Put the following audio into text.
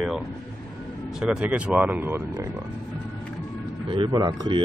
제가 되게 좋아하는 거거든요, 이거. 일본 아크릴.